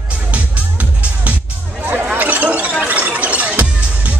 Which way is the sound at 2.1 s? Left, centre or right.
Right.